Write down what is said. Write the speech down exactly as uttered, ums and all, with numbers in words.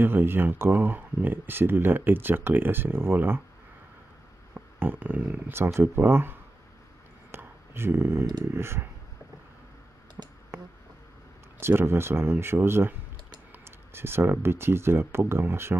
Reviens encore, mais celui-là est déjà créé à ce niveau-là. Ça ne fait pas. Je, je reviens sur la même chose. C'est ça la bêtise de la programmation.